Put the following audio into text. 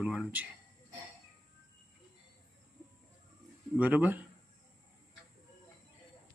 બનવાનું છે, બરાબર.